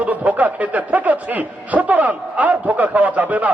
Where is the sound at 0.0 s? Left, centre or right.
Right.